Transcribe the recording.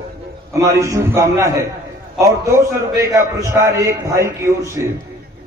हमारी शुभकामना है। और 200 रुपए का पुरस्कार एक भाई की ओर से।